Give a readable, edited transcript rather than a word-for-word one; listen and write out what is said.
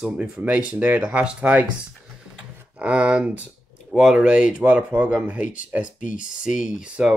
Some information there, the hashtags, and WaterAid, Water Program, HSBC. So